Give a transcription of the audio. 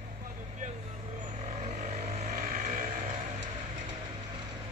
Vado pieno.